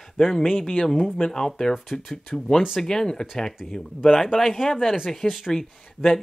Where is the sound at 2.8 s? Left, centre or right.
Centre.